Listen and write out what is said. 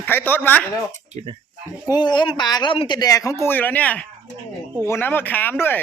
ใครตดมา กูอมปากแล้วมึงจะแดกของกูอีกแล้วเนี่ย โอ้โหน้ำมะขามด้วย